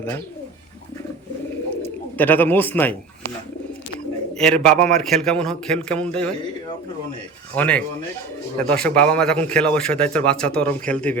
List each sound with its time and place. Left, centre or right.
1.8 s speech: centre
4.4 s a man's voice: centre
7.5 s a man's voice: centre